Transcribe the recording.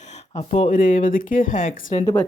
അപ്പോൾ രേവതിക്ക് ആക്സിഡൻറ്റ്.